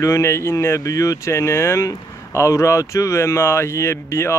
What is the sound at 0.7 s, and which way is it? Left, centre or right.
Speech, left.